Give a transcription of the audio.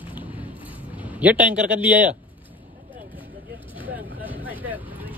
ये टैंकर कर लिया है।